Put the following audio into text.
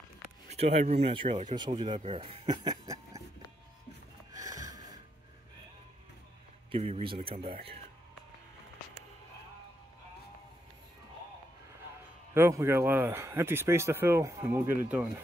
Still had room in that trailer. Could have sold you that bear. Give you a reason to come back. So we got a lot of empty space to fill, and we'll get it done.